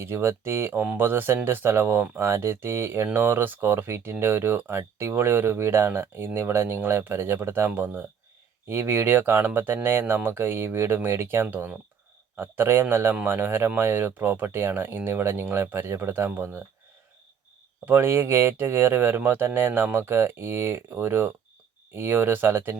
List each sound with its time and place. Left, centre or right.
0.0 s speech: right
17.8 s speech: right